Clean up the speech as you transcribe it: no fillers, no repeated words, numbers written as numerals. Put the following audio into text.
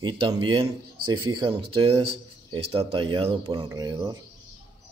Y también, se fijan ustedes, está tallado por alrededor.